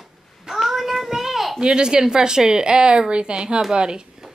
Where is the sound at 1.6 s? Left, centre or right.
Right.